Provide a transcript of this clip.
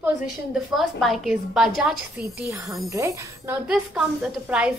Position, the first bike is Bajaj CT100. Now this comes at a price